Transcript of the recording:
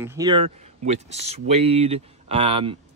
Here with suede.